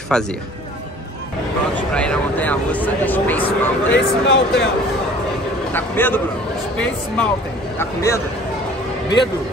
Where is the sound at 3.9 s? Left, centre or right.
Left.